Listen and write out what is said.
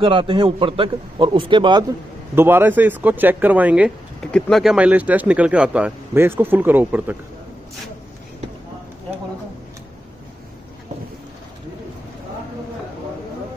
कराते हैं ऊपर तक और उसके बाद दोबारा से इसको चेक करवाएंगे कि कितना क्या माइलेज टेस्ट निकल के आता है। भैया इसको फुल करो ऊपर तक।